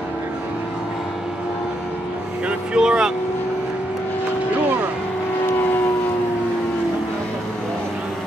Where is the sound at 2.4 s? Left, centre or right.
Centre.